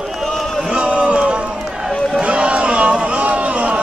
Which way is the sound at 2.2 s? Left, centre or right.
Right.